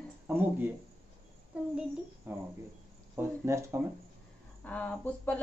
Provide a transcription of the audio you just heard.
ଆଉ ମୁଁ କିଏ? ତମ ଦିଦି। ହଁ, okay. Next comment. Pushpa.